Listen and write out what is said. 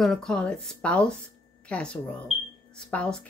Going to call it spouse casserole. Spouse.